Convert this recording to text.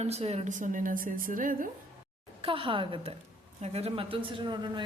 ಎರಡು ಸೊನ್ನೆನ ಸೇರಿಸಿದ್ರೆ ಅದು ಕಹ ಆಗುತ್ತೆ. ಹಾಗಾದ್ರೆ ಮತ್ತೊಂದ್ಸರಿ ನೋಡೋಣ.